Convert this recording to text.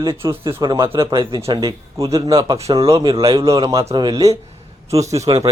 వెళ్ళి చూసి తీసుకొని మాత్రమే ప్రయత్నించండి. కుదిరిన పక్షంలో మీరు లైవ్లో మాత్రం వెళ్ళి చూసి తీసుకొని.